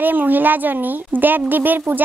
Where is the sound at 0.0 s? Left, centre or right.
Right.